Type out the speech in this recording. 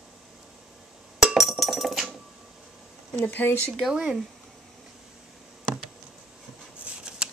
And the penny should go in.